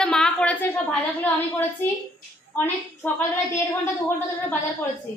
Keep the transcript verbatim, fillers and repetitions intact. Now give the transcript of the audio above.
মা করেছে সব ভাজাগুলো, আমি করেছি। অনেক সকালবেলায় দেড় ঘন্টা দু ঘন্টা ধরে বাজার করেছি।